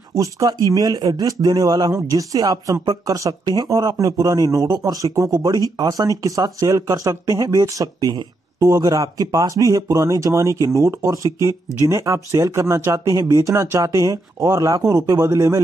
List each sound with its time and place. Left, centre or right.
0.1 s speech: right
0.7 s speech: right
4.6 s speech: right